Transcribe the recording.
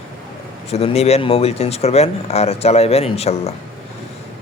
শুধু নিবেন, Mobil change করবেন আর চালাইবেন ইনশাল্লাহ।